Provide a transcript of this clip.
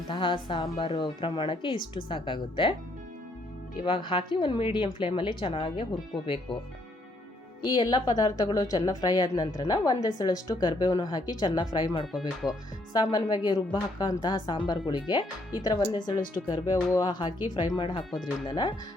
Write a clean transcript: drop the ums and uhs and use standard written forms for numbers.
ಸಾಂಬಾರು ಪ್ರಮಾಣಕ್ಕೆ ಇಷ್ಟು ಸಾಕಾಗುತ್ತೆ. ಇವಾಗ ಹಾಕಿ ಒಂದು ಮೀಡಿಯಮ್ ಫ್ಲೇಮಲ್ಲಿ ಚೆನ್ನಾಗಿ ಹುರ್ಕೋಬೇಕು. ಈ ಎಲ್ಲ ಪದಾರ್ಥಗಳು ಚೆನ್ನಾಗಿ ಫ್ರೈ ಆದ ನಂತರ ಒಂದೆಸಳಷ್ಟು ಕರಿಬೇವನ್ನು ಹಾಕಿ ಚೆನ್ನಾಗಿ ಫ್ರೈ ಮಾಡ್ಕೋಬೇಕು. ಸಾಮಾನ್ಯವಾಗಿ ರುಬ್ಬ ಹಾಕೋಂತಹ ಸಾಂಬಾರುಗಳಿಗೆ ಈ ಥರ ಒಂದೆಸಳಷ್ಟು ಕರಿಬೇವು ಹಾಕಿ ಫ್ರೈ ಮಾಡಿ ಹಾಕೋದ್ರಿಂದನ.